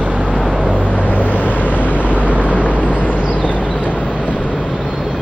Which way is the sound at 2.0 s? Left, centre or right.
Right.